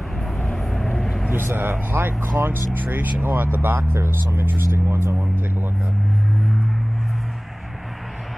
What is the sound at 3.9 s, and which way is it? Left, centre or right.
Speech, right.